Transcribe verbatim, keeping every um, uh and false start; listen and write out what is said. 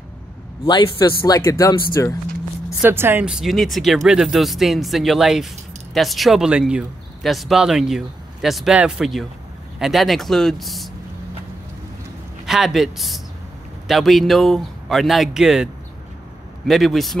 Life is like a dumpster. Sometimes you need to get rid of those things in your life that's troubling you, that's bothering you, that's bad for you. And that includes habits that we know are not good. Maybe we smoke.